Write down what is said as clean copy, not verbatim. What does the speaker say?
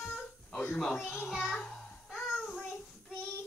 Out your mouth.